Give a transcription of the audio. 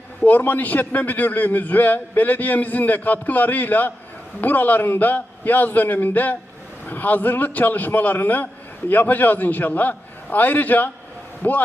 Orman İşletme Müdürlüğümüz ve belediyemizin de katkılarıyla buralarında yaz döneminde hazırlık çalışmalarını yapacağız inşallah. Ayrıca bu